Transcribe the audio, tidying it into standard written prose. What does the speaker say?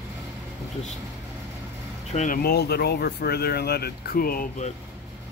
I'm just trying to mold it over further and let it cool, but.